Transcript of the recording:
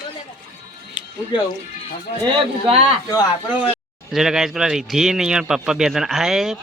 શું કેવું? એ ગુગા. તો આપણો એટલે ગાઈસ, પેલા રિધિ ને યાર પપ્પા બે જણા આય.